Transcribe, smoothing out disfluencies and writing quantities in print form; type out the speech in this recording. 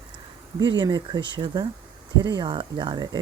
Bir yemek kaşığı da tereyağı ilave.